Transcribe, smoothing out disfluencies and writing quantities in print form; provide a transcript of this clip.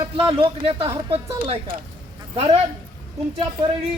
लोकनेता हरपत चाललाय का? कारण तुमच्या परळी.